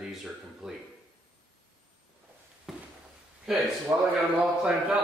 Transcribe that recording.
These are complete. Okay, so while I got them all clamped out,